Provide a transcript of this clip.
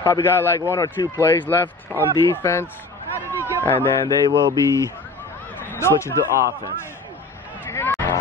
Probably got like one or two plays left on defense, and then they will be switching to offense.